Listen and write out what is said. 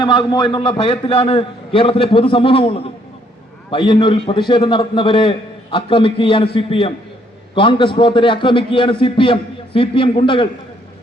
ആകുമോ എന്നുള്ള ഭയത്തിലാണ് കേരളത്തിലെ പൊതുസമൂഹമുള്ളത്. പയ്യന്നൂരിൽ പ്രതിഷേധം നടത്തുന്നവരെ ആക്രമിക്കുകയാണ് CPM. Congress പ്രവർത്തകരെ ആക്രമിക്കുകയാണ് CPM ഗുണ്ടകൾ.